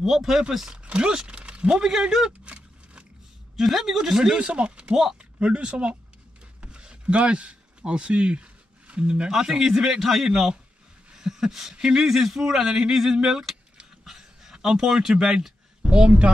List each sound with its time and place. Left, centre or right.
0.0 s speech: centre
0.8 s speech: right
1.7 s speech: centre
2.4 s a sound: right
3.5 s speech: centre; by 5.9 s right
6.6 s a sound: right
9.3 s speech: centre
11.1 s a sound: centre
11.8 s speech: centre
15.8 s a woman's voice: right